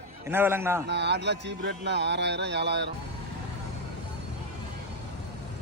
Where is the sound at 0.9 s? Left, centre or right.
Right.